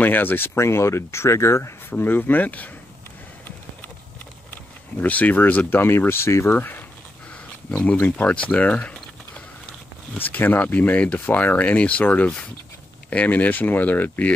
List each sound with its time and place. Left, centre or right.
0.0 s speech: left
5.0 s speech: centre